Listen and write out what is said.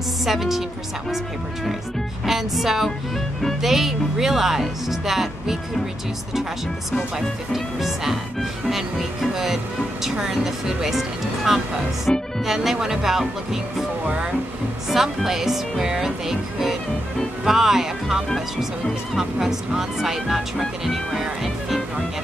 17% was paper trays. And so they realized that we could reduce the trash at the school by 50% and we could turn the food waste into compost. Then they went about looking for some place where they could buy a composter so we could compost on site, not truck it anywhere, and feed an organic.